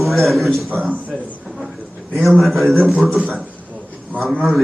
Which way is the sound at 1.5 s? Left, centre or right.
Centre.